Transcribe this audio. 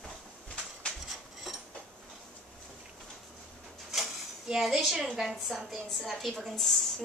Yeah, they should invent something so that people can smell.